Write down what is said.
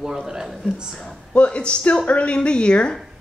World that I live in. So. Well, it's still early in the year.